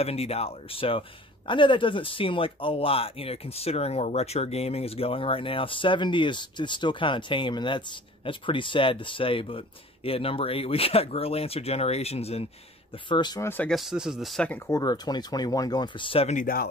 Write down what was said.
$70. So I know that doesn't seem like a lot, you know, considering where retro gaming is going right now. 70 is still kind of tame, and that's pretty sad to say. But yeah, number 8, we got Growlanser Generations, and the first one, I guess this is the second quarter of 2021, going for $70.